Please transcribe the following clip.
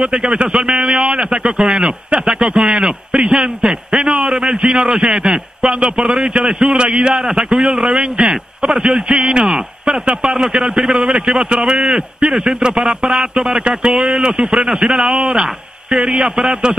El cabezazo al medio, la sacó Coelho, la sacó Coelho, brillante, enorme el chino Rollete. Cuando por derecha de zurda Guidara sacudió el rebenque, apareció el chino para tapar lo que era el primero de Vélez, que va otra vez. Viene centro para Prato, marca Coelho, sufre Nacional ahora. Quería Prato.